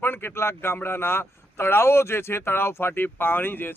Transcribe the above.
પણ કેટલાક ગામડાના તળાવો જે છે, તળાવ ફાટી પાણી જે